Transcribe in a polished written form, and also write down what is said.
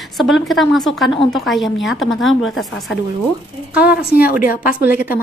Sebelum kita masukkan untuk ayamnya, teman-teman boleh tes rasa dulu. Kalau rasanya udah pas, boleh kita